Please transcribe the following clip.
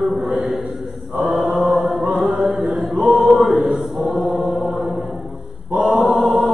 Breaks a bright and glorious morn.